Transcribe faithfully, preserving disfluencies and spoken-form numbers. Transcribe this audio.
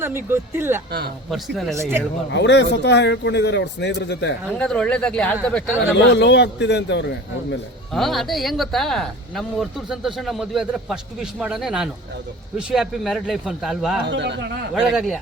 ನಮಗೆ ಗೊತ್ತಿಲ್ಲ. ಪರ್ಸನಲ್ ಎಲ್ಲ ಹೇಳ್ಬಾರ್ದು. ಅವರೇ ಸ್ವತಃ ಹೇಳ್ಕೊಂಡಿದ್ದಾರೆ ಅವ್ರ ಸ್ನೇಹಿತರ ಜೊತೆ. ಹಂಗಾದ್ರೆ ಒಳ್ಳೇದಾಗ್ಲಿ, all the best. Love love ಆಗ್ತಿದೆ ಅಂತ ಅವ್ರಿಗೆ ಅವ್ರ ಮೇಲೆ. ಹಾ, ಅದೇ ಹೆಂಗ್ ಗೊತ್ತಾ, ನಮ್ಮ ವರ್ತೂರ್ ಸಂತೋಷ ನಮ್ಮ ಮದುವೆ ಆದ್ರೆ ಫಸ್ಟ್ ವಿಶ್ ಮಾಡೋನೇ ನಾನು. Wish happy married life ಅಂತ ಅಲ್ವಾ? ಒಳ್ಳೇದಾಗ್ಲಿ.